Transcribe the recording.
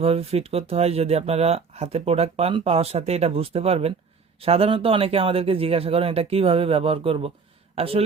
Fit করতে হয় যদি আপনারা হাতে প্রোডাক্ট পান, পাওয়ার সাথে এটা বুঝতে পারবেন। সাধারণত অনেকে আমাদেরকে জিজ্ঞাসা করেন এটা কিভাবে ব্যবহার করব। আসলে।